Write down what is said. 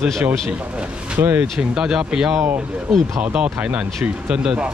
是休息，所以请大家不要误跑到台南去，真的。